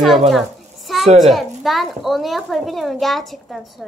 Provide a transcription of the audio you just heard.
Bana. Sence Söyle. ben onu yapabilir miyim? Gerçekten söyle.